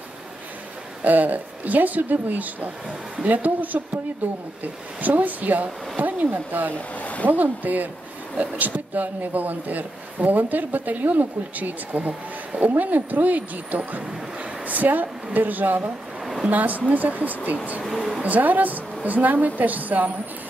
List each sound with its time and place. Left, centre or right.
1.0 s a man's voice: right
6.7 s speech: left
7.2 s a man's voice: right
12.7 s a man's voice: right
17.8 s speech: centre
18.2 s a man's voice: right